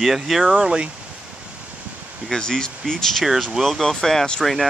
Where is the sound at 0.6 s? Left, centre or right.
Centre.